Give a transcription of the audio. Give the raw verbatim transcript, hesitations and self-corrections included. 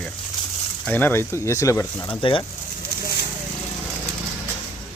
అయినా రైతు ఏసీలో పెడుతున్నాడు, అంతేగా.